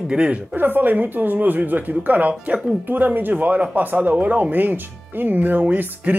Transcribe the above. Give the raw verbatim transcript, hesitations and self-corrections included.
Igreja. Eu já falei muito nos meus vídeos aqui do canal que a cultura medieval era passada oralmente e não escrita.